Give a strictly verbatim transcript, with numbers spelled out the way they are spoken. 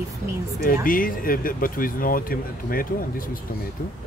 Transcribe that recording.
Beef minced, yeah? Uh, beef, uh, but with no tom- tomato, and this with tomato.